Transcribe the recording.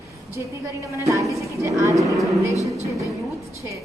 જેથી કરીને મને લાગે છે કે જે આજની જનરેશન છે, જે યુથ છે.